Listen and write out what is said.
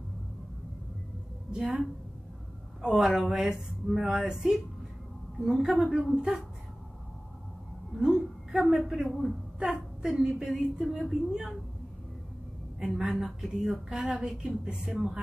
¿Ya? O a la vez me va a decir, nunca me preguntaste. Nunca me preguntaste ni pediste mi opinión. Hermanos queridos, cada vez que empecemos